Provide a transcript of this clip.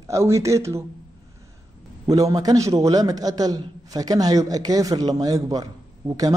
أو يتقتلوا. ولو ما كانش الغلام اتقتل فكان هيبقى كافر لما يكبر، وكمان.